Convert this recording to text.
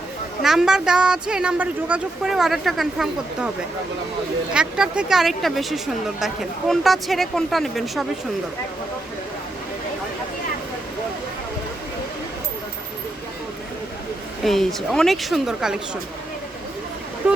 Number দেওয়া আছে, এই নাম্বারে যোগাযোগ করে অর্ডারটা কনফার্ম করতে হবে। একটার থেকে আরেকটা বেশি সুন্দর, দেখেন কোনটা ছেড়ে কোনটা নেবেন, সবই সুন্দর। এই যে অনেক সুন্দর কালেকশন।